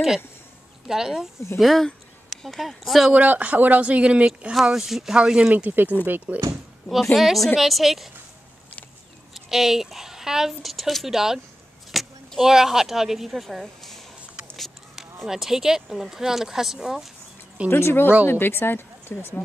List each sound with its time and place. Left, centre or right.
0.8 s speech: centre
1.6 s speech: centre
3.1 s speech: right
4.6 s speech: centre
5.1 s speech: centre
5.5 s speech: right
6.3 s speech: right
7.2 s speech: centre
9.3 s speech: centre
11.9 s a sound: centre
12.4 s speech: centre
14.6 s a sound: centre
15.2 s speech: centre
17.6 s a woman's voice: left